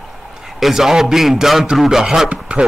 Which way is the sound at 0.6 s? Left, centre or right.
Centre.